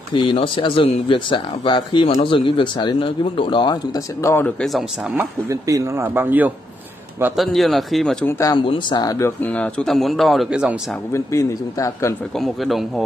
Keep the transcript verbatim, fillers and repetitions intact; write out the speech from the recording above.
Thì nó sẽ dừng việc xả, và khi mà nó dừng cái việc xả đến cái mức độ đó, chúng ta sẽ đo được cái dòng xả max của viên pin nó là bao nhiêu. Và tất nhiên là khi mà chúng ta muốn xả được, chúng ta muốn đo được cái dòng xả của viên pin thì chúng ta cần phải có một cái đồng hồ.